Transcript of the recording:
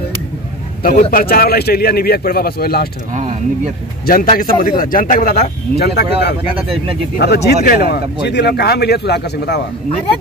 तो वो प्रचार वाला स्टाइलिया निबिया के पड़वा बस वही लास्ट है। हाँ, निबिया। जनता के संबोधित, जनता के बता, जनता के बता। अब तो जीत गए, जीत गए, कहाँ मिली सुधाकर सिंह बतावा।